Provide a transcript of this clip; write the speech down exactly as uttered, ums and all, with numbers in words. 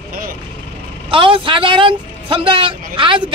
अहो, साधारण समजा आज.